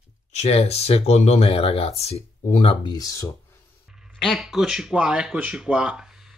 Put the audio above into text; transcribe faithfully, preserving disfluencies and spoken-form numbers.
C'è, secondo me, ragazzi, un abisso. Eccoci qua, eccoci qua.